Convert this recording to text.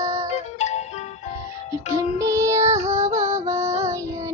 ठंडियां हवावां।